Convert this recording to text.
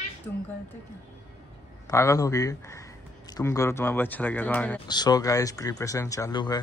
तुम करते क्या? पागल हो गई है तुम, करो, तुम्हें अच्छा लगेगा तुम्हारा। So guys, preparation चालू है।